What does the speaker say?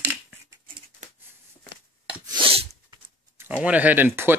I went ahead and put